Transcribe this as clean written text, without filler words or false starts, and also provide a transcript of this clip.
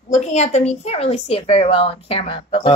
Looking at them, you can't really see it very well on camera, but look